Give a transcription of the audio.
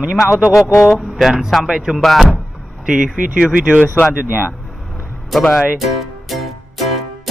Menyimak Otokoko dan sampai jumpa di video-video selanjutnya. Bye bye.